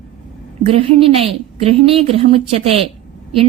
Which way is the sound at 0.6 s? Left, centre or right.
Right.